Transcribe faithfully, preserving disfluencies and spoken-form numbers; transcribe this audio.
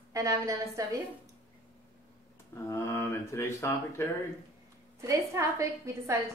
And I'm an M S W. Um, and today's topic, Terry? Today's topic, we decided